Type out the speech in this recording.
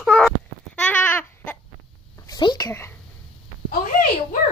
Faker. Oh, hey, it worked!